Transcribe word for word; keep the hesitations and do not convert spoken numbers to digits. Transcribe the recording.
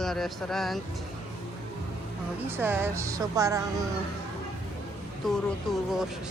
Na restaurant. Ang Lisa's. So parang turo-turo.